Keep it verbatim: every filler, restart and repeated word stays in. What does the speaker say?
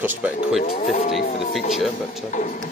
Cost about a quid fifty for the feature, but uh,